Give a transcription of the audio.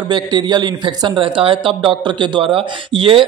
bacterial infection रहता है तब डॉक्टर के द्वारा ये